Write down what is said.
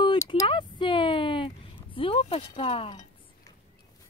Klasse. Super Spatz.